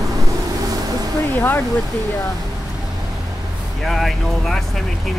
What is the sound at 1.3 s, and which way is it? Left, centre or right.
Speech, left.